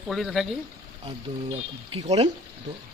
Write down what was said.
পল্লীতে থাকি। আর কি করেন?